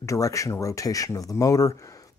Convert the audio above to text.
direction of rotation of the motor.